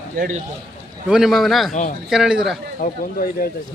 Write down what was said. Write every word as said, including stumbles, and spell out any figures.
ಎರಡು ಜೊತೆ. ಇವು ನಿಮ್ಮವನಾ? ಏನು ಹೇಳಿದ್ದೀರಾ? ಅವಕ್ಕೆ ಒಂದು ಐದು ಹೇಳ್ತಾ.